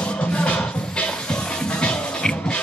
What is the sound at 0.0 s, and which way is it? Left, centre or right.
Music, left.